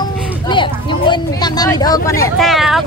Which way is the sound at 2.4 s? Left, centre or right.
Centre.